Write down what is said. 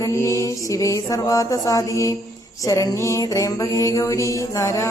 ശിവേ സർവാർത്ഥസാധികേ ശരണ്യേ ത്രയംബകേ Gauri.